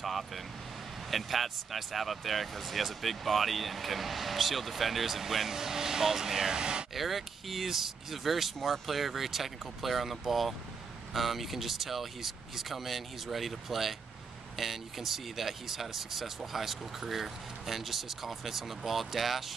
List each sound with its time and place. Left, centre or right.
1.1 s speech: centre
6.6 s speech: right
6.9 s speech: centre